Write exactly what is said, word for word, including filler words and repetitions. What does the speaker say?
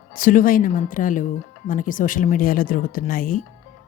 సులువైన మంత్రాలు మనకి సోషల్ మీడియాలో దొరుకుతున్నాయి.